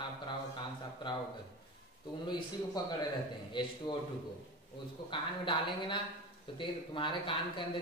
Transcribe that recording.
साफ कराओ, कान साफ कराओ, तो उन लोग इसी को पकड़े रहते हैं H2O2 को। उसको कान में डालेंगे ना तो तुम्हारे कान के अंदर।